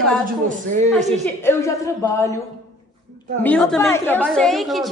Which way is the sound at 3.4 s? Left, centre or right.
Centre.